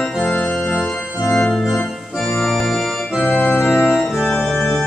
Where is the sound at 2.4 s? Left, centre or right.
Centre.